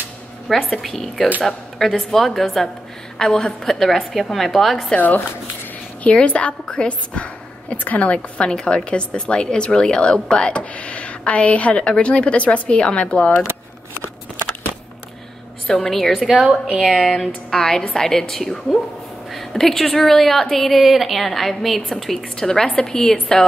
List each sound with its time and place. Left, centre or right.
0.5 s a woman's voice: centre
3.2 s a woman's voice: centre
4.9 s speech: left
6.0 s a woman's voice: left
15.6 s a woman's voice: centre
16.3 s a woman's voice: centre
17.1 s a woman's voice: centre